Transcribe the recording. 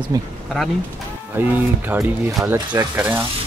रानी भाई गाड़ी की हालत चेक करें आप।